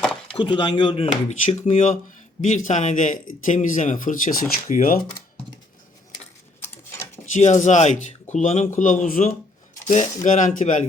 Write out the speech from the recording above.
Kutudan gördüğünüz gibi çıkmıyor. Bir tane de temizleme fırçası çıkıyor. Cihaza ait kullanım kılavuzu ve garanti belgesi.